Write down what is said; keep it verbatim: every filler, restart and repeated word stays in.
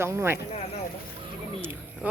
สองหน่วย ไม่น่าเน่ามั้งนี่ก็มี